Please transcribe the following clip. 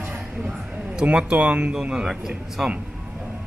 トマトなんだっけ、サーモン。